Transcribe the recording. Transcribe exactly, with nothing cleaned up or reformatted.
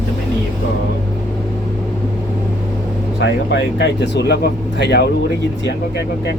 จะไม่หนีบก็ ใส่เข้าไปใกล้จะสุดแล้วก็เขย่าดูได้ยินเสียงก็แก๊กก็แก๊ก